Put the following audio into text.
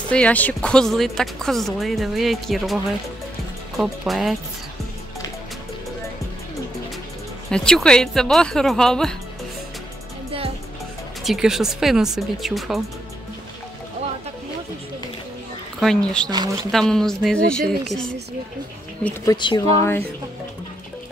Настоящі козли так козли, диви, які роги. Копець. Чухається, бо рогами. Де? Тільки що спину собі чухав. А, так можна, що ли? Звісно, можна. Там воно знизу ще якийсь відпочиває.